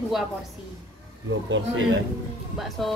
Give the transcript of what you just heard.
Dua porsi. Dua porsi ya. Bakso.